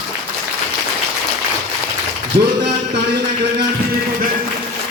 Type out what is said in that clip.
જોરદાર તાળીઓના ગણગણાટથી એક વખત.